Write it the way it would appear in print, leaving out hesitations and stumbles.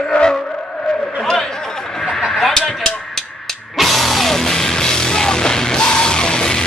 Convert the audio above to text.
はい、ダメだよ。